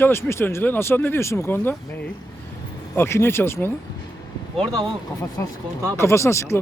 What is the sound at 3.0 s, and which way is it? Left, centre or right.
Speech, left.